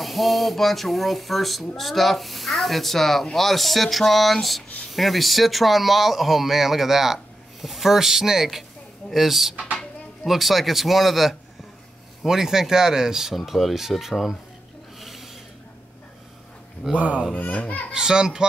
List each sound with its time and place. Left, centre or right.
0.0 s speech: centre
15.0 s a sound: centre
16.9 s speech: right
17.4 s speech: left
17.9 s speech: centre